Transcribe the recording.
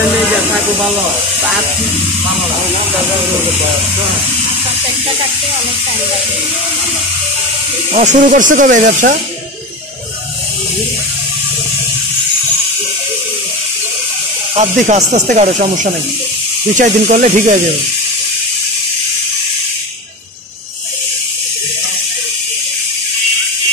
শুরু করছে কবে এই ব্যবসা? হাত দিকে আস্তে আস্তে কাটো, সমস্যা নেই, 2-4 দিন করলে ঠিক হয়ে যাবে।